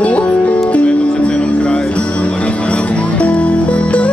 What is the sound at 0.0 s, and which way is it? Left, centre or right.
Music, left.